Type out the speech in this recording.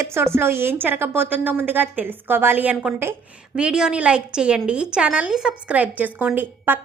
ఎపిసోడ్స్లో ఏం జరగబోతుందో ముందుగా తెలుసుకోవాలి అనుకుంటే వీడియోని లైక్ చేయండి, ఛానల్ని సబ్స్క్రైబ్ చేసుకోండి.